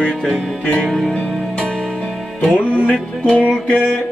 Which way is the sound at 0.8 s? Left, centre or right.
Centre.